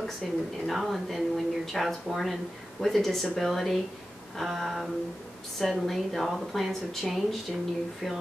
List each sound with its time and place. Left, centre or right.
0.2 s speech: centre